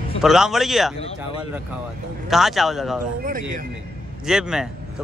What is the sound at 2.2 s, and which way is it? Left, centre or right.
Speech, centre.